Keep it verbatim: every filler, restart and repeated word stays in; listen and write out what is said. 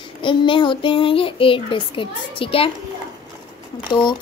में होते हैं ये एट बिस्किट्स, ठीक है। तो।